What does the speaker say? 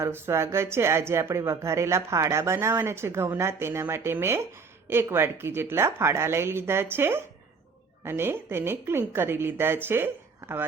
મારું સ્વાગત છે. આજે આપણે વઘારેલા ફાડા બનાવવાના છે ઘઉંના. તેના માટે મેં એક વાટકી જેટલા ફાડા લઈ લીધા છે અને તેને ક્લીન કરી લીધા છે. આવા.